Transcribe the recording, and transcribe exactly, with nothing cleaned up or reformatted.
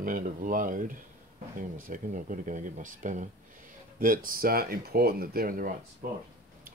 Amount of load. Hang on a second, I've got to go and get my spanner. That's uh, important that they're in the right spot.